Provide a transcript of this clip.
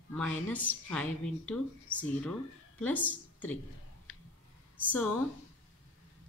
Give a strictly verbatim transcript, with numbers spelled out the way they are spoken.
minus five into zero plus three. So.